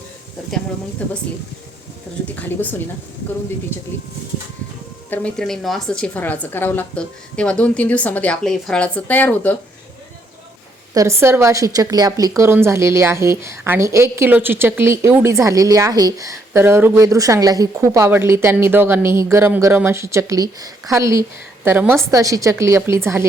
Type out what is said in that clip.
तर त्यामुळं मग इथं बसले. तर ज्योती खाली बसून आहे ना करून देते चकली. तर मैत्रिणींनो, असंच हे फराळाचं करावं लागतं, तेव्हा 2-3 दिवसामध्ये आपलं हे फराळाचं तयार होतं. तर सर्व अशी चकली आपली करून झालेली आहे आणि 1 किलोची चकली एवढी झालेली आहे. तर ऋग्वेद ऋषांगला ही खूप आवडली, त्यांनी दोघांनीही गरम गरम अशी चकली खाल्ली. तर मस्त अशी चकली आपली झाली.